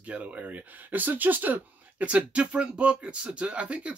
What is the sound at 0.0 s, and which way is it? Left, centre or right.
Speech, right.